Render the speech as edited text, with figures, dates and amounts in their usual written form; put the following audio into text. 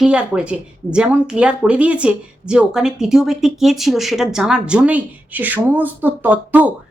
Clear করেছে। যেমন clear করে দিয়েছে যে ওখানে তৃতীয় ব্যক্তি কে ছিল সেটা জানার জন্যই সে সমস্ত তথ্য।